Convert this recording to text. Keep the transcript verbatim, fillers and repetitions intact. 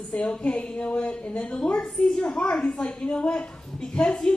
Say, okay, you know what? And then the Lord sees your heart. He's like, you know what? Because you